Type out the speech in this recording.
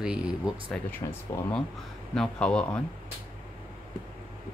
It works like a transformer. Now power on.